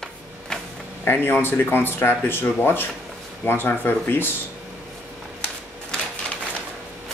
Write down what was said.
Anyon silicone strap digital watch, 175 rupees.